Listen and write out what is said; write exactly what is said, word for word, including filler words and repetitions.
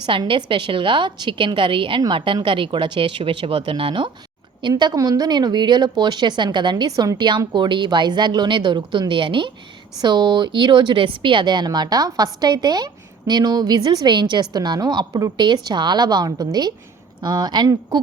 Sunday స్పెషల్గా chicken curry and mutton curry కూడా చేసి చూపించబోతున్నాను. ఇంతకు ముందు నేను వీడియోలో పోస్ట్ చేశాను కదండి, సొంట్యాం కోడి వైజాగ్లోనే దొరుకుతుంది అని. సో ఈరోజు రెసిపీ అదే అనమాట. ఫస్ట్ అయితే నేను విజిల్స్ వేయించేస్తున్నాను, అప్పుడు టేస్ట్ చాలా బాగుంటుంది. And cook.